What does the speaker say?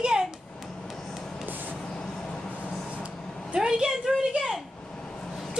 Again. Throw it again, throw it again.